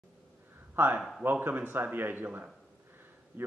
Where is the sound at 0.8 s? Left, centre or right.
Right.